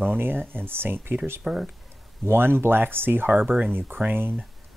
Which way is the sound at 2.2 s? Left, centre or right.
Right.